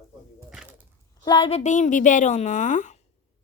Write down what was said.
Lal Bebeğin biberonu.